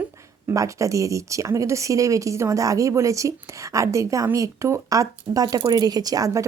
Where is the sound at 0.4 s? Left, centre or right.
Right.